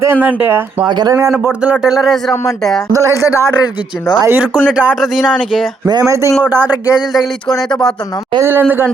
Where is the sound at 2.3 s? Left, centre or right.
Left.